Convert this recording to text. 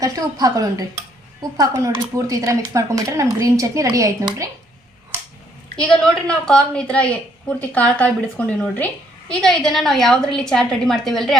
ಅಷ್ಟು ಉಪ್ಪು ಹಾಕೊಳ್ಳೋಣ್ರಿ. ಉಪ್ಪು ಹಾಕೊಂಡು ನೋಡ್ರಿ, ಪೂರ್ತಿ ಈ ಥರ ಮಿಕ್ಸ್ ಮಾಡ್ಕೊಂಡ್ಬಿಟ್ರೆ ನಮ್ಮ ಗ್ರೀನ್ ಚಟ್ನಿ ರೆಡಿ ಆಯ್ತು ನೋಡ್ರಿ. ಈಗ ನೋಡ್ರಿ, ನಾವು ಕಾರ್ನ್ ಈ ಥರ ಪೂರ್ತಿ ಕಾಳು ಕಾಳು ಬಿಡಿಸ್ಕೊಂಡಿವಿ ನೋಡ್ರಿ. ಈಗ ಇದನ್ನು ನಾವು ಯಾವುದ್ರಲ್ಲಿ ಚಾಟ್ ರೆಡಿ ಮಾಡ್ತೀವಲ್ರಿ.